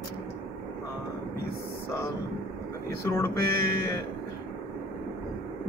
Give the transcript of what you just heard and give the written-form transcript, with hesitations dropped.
हाँ, 20 साल इस रोड पे।